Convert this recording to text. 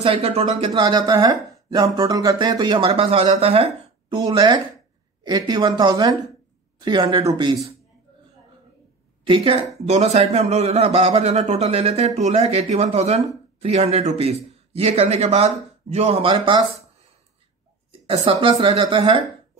Side का total कितना आ जाता है, जब हम टोटल करते हैं तो ये हमारे पास आ जाता है 2,81,300 रुपीज। ठीक है, दोनों साइड में हम लोग जो है ना बराबर जो है ना टोटल ले लेते हैं 2,81,300 रुपीज। ये करने के बाद जो हमारे पास सरप्लस रह जाता है।